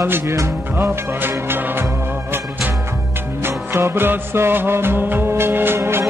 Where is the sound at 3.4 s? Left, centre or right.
Right.